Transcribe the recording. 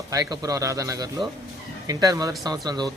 Payakapuram రాధానగర్లో inter మొదటి సంవత్సరం.